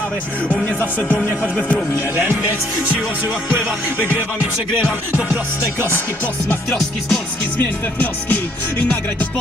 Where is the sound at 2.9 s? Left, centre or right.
Centre.